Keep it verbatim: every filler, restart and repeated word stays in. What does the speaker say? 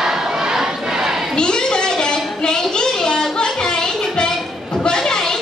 Do you know that Nigeria got her independence, got her?